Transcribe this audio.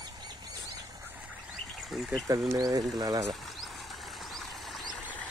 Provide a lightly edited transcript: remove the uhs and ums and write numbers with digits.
ఇంకెక్కడున్నాయో ఇంక అలా.